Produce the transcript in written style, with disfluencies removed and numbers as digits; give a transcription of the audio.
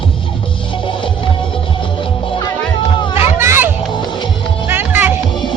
เต้นไป เต้นไป